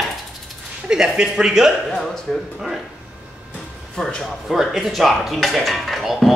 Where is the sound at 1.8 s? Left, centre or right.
Centre.